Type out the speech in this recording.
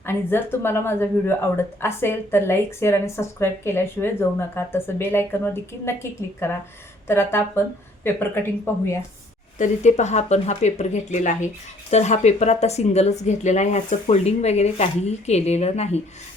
आणि जर तुम्हाला माझा व्हिडिओ आवडत असेल तर लाईक, शेअर आणि सबस्क्राईब केल्याशिवाय जाऊ नका. तसं बेल आयकॉनवर देखील नक्की क्लिक करा. तर आता आपण पेपर कटिंग पाहूया. तर इथे पहा, आपण हा पेपर घेतलेला आहे. तर हा पेपर आता सिंगलच घेतलेला आहे, ह्याचं फोल्डिंग वगैरे काहीही केलेलं नाही.